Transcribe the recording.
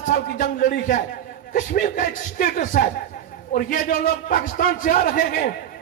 साल की जंग लड़ी है। कश्मीर का एक स्टेटस है और ये जो लोग पाकिस्तान से आ रहे हैं।